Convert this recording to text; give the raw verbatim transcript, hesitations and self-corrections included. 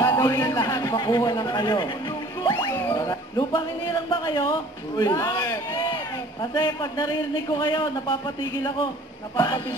Gagawin ang lahat, makuha lang kayo. Lupang hinirang ba kayo? Uy. Bakit? Kasi pag naririnig ko kayo, napapatigil ako. Napapatigil.